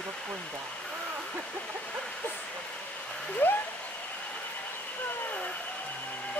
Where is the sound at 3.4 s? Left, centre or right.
Left.